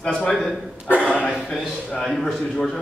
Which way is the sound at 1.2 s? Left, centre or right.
Centre.